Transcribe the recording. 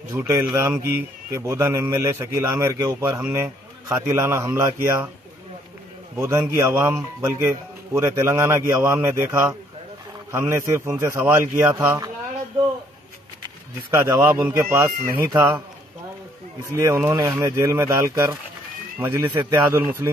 झूठे इल्ज़ाम की कि बोधन एमएलए शकील आमिर के ऊपर हमने कातिलाना हमला किया। बोधन की आवाम बल्कि पूरे तेलंगाना की आवाम ने देखा। हमने सिर्फ उनसे सवाल किया था जिसका जवाब उनके पास नहीं था, इसलिए उन्होंने हमें जेल में डालकर मजलिस इत्तेहादुल मुस्लिम।